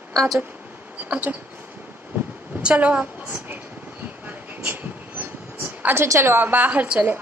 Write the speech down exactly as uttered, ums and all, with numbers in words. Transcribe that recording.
आ जाओ आ जाओ, चलो आप। अच्छा चलो आप बाहर चले।